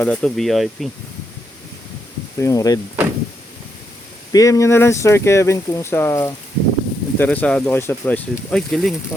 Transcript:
Pala to VIP. Ito yung red. PM nyo na lang si Sir Kevin kung sa interesado kayo sa price. Ay, galing.